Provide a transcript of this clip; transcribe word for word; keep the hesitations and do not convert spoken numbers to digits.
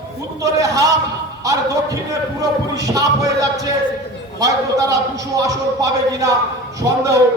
উত্তরে হাফ আর দক্ষিণে পুরোপুরি সাফ হয়ে যাচ্ছে। হয়তো তারা দুশো আসন পাবে কিনা সন্দেহ।